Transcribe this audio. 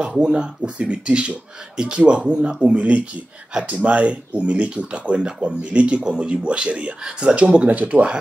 Huna uthibitisho, ikiwa huna umiliki, hatimaye umiliki utakwenda kwa mmiliki kwa mujibu wa sheria. Sasa chombo kinachotoa